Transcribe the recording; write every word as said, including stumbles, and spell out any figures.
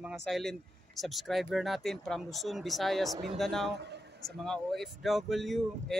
Mga silent subscriber natin from Luzon, Visayas, Mindanao, sa mga O F W.